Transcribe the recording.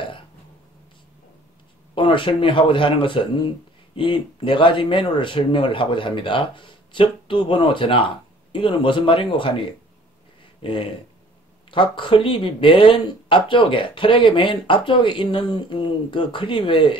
오늘 설명하고자 하는 것은 이 네 가지 메뉴를 설명을 하고자 합니다. 접두번호 전환, 이거는 무슨 말인고 하니, 각 클립이 맨 앞쪽에, 트랙의 맨 앞쪽에 있는 그 클립의